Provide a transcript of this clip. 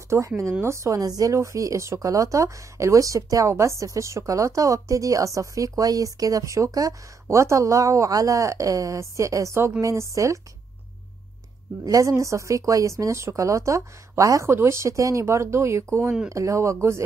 مفتوح من النص وانزله في الشوكولاتة، الوش بتاعه بس في الشوكولاتة، وابتدي اصفيه كويس كده بشوكة واطلعه على صاج من السلك. لازم نصفيه كويس من الشوكولاتة. وهاخد وش تاني برضو يكون اللي هو الجزء.